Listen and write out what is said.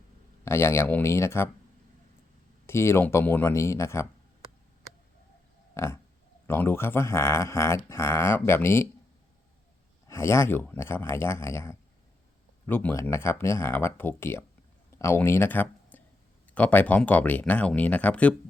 อย่างองค์นี้นะครับ ที่ลงประมูลวันนี้นะครับ ลองดูครับว่าหาแบบนี้ หายากอยู่นะครับ หายากหายาก รูปเหมือนนะครับ เนื้อหาวัดโพเกียบ เอาองค์นี้นะครับ ก็ไปพร้อมกรอบเลทนะองค์นี้นะครับ คือ